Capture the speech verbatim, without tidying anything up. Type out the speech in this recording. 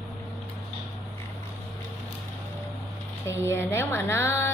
Thì nếu mà nó.